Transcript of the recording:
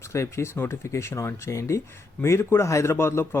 Subscribe చేసి notification on చేయండి. మీరు కూడా హైదరాబాద్లో.